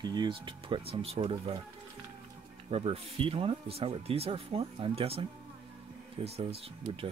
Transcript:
Be used to put some sort of a rubber feet on it. Is that what these are for? I'm guessing. Because those would just